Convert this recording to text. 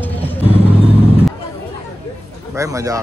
भाई मजा।